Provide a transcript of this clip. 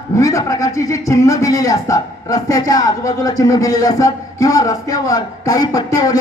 विविध प्रकारची जी चिन्ह दिलेली असतात, रस्त्याच्या आजूबाजूला चिन्ह दिलेले असतात किंवा रस्त्यावर काही पट्टे ओढले.